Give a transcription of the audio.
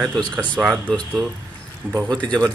है तो उसका स्वाद दोस्तों बहुत ही ज़बरदस्त।